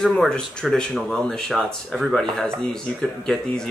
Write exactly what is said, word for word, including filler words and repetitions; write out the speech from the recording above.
These are more just traditional wellness shots. Everybody has these. You could get these.